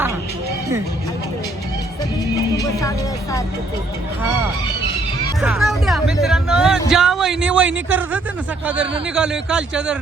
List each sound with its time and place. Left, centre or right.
2.3 s music: centre
5.4 s speech: centre